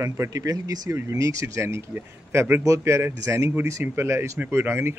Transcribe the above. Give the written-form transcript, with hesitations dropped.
Front पट्टी पे हल्की सी और यूनिक सी डिजाइनिंग की है। फैब्रिक बहुत प्यारा है, डिजाइनिंग बड़ी सिंपल है, इसमें कोई रंग नहीं।